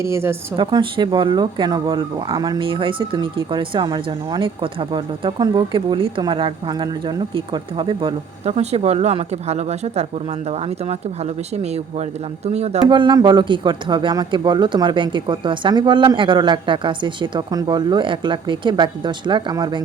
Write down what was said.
এড়িয়ে যাচ্ছ? তখন সে বলল, কেন বলবো, আমার মেয়ে হয়েছে, তুমি কি করেছো আমার জন্য, অনেক কথা বললো। তখন বউকে বলি, তোমার রাগ ভাঙানোর জন্য কি করতে হবে বলো। তখন সে বলল, আমাকে ভালোবাসো তার প্রমাণ দাও, আমি তোমাকে ভালোবেসে মেয়ে উপহার দিলাম, তুমিও দাও। বললাম, বলো কি করতে হবে। আমাকে বললো, তোমার ব্যাংকে কত আছে? আমি বললাম 11 লাখ টাকা আছে। সে তখন বলল, 1 লাখ রেখে বাকি 10 লাখ আমার ব্যাংকে।